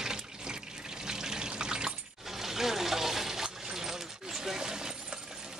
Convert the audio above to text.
There you go. Another stink.